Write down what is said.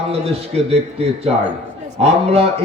বাংলাদেশকে দেখতে চাই। আমরা।